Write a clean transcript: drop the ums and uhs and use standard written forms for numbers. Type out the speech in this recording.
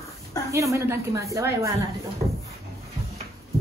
Hino mo hino danki ma, siɗa waawi waalaade ɗo.